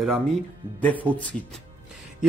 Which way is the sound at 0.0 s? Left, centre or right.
Centre.